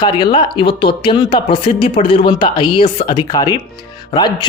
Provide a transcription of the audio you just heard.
ಅಲ್ಲ, ಇವತ್ತು ಅತ್ಯಂತ ಪ್ರಸಿದ್ಧಿ ಪಡೆದಿರುವಂಥ IAS ಅಧಿಕಾರಿ, ರಾಜ್ಯ.